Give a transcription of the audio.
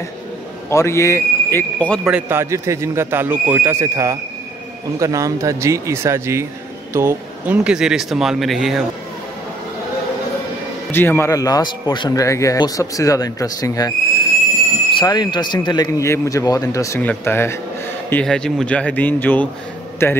और ये एक बहुत बड़े ताजिर थे जिनका ताल्लुक़ क्वेटा से था, उनका नाम था जी ईसा जी, तो उनके ज़ेर इस्तेमाल में रही है। जी हमारा लास्ट पोर्शन रह गया है, वो सबसे ज़्यादा इंटरेस्टिंग है। सारे इंटरेस्टिंग थे लेकिन ये मुझे बहुत इंटरेस्टिंग लगता है। ये है जी मुजाहिदीन जो तहरीक।